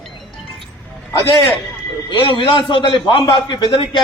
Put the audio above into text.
ಅದೇ ಏನು ವಿಧಾನಸೌಧದಲ್ಲಿ ಬಾಂಬ್ ಹಾಕಿ ಬೆದರಿಕೆ.